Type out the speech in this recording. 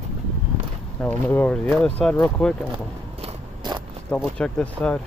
Now we'll move over to the other side real quick and we'll just double check this side.